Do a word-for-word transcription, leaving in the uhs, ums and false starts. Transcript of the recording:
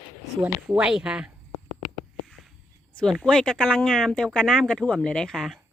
สวนกล้วยค่ะ สวนกล้วยก็กำลังงามแต่กระน้ำกระท่วมเลยได้ค่ะ